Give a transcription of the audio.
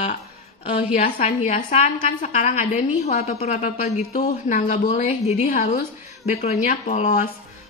hiasan-hiasan, kan sekarang ada nih wallpaper-wallpaper gitu. Nah, nggak boleh, jadi harus backgroundnya polos.